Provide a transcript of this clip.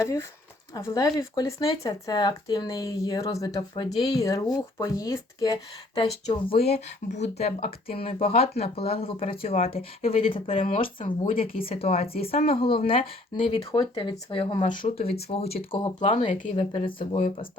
А в левів колісниця — це активний розвиток подій, рух, поїздки, те, що ви будете активно і багато, наполегливо працювати, і вийдете переможцем в будь-якій ситуації. І саме головне, не відходьте від свого маршруту, від свого чіткого плану, який ви перед собою поставили.